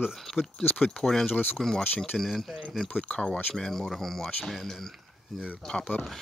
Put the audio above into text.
Just put Port Angeles, Sequim, Washington in, and then put Car Wash Man, Motorhome Wash Man, and it'll pop up.